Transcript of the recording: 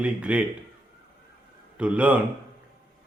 Great to learn.